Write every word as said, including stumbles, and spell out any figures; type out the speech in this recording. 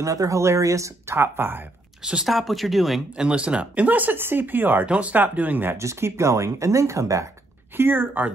Another hilarious top five. So stop what you're doing and listen up. Unless it's C P R, don't stop doing that. Just keep going and then come back. Here are